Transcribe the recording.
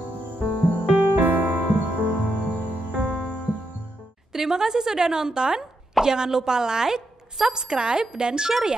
Terima kasih sudah nonton. Jangan lupa like, subscribe, dan share ya.